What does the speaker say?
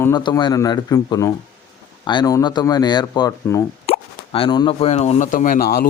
ఉన్నతమైన నడిపింపును, ఆయన ఉన్నతమైన ఏర్పాటును, ఆయన ఉన్నతమైన.